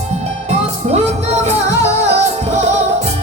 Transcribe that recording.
বন্ধুকে ব্যথা।